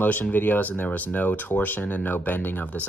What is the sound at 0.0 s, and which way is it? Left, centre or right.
Speech, left.